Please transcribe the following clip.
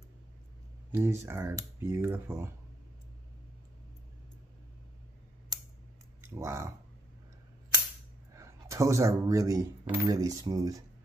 These are beautiful. Wow. Those are really, really smooth.